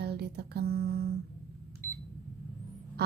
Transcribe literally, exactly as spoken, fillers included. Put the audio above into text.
Ditekan.